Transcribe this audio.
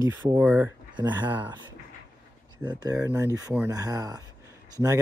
94 and a half. See that there? 94 and a half. So now I